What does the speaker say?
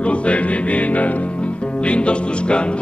Luces divinas, lindos tus cantos.